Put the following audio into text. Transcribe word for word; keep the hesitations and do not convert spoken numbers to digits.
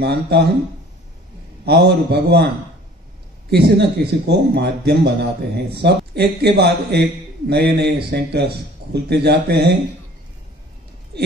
मानता हूं और भगवान किसी न किसी को माध्यम बनाते हैं। सब एक के बाद एक नए नए सेंटर्स खुलते जाते हैं।